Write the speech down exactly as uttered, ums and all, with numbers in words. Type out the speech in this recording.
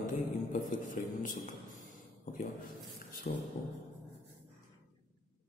வந்து இம்பர்ஃபெக்ட் ஃப்ளேம்னு சொல்கிறோம், ஓகேவா? ஸோ அப்போது.